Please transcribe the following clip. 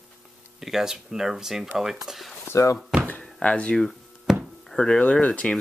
You guys have never seen probably. So, as you heard earlier, the teams